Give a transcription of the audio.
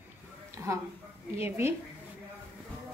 हाँ, ये भी।